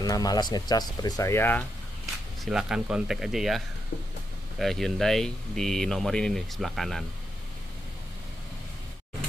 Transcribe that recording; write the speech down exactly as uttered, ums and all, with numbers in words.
Karena malas ngecas seperti saya, silakan kontak aja ya ke Hyundai di nomor ini nih sebelah kanan.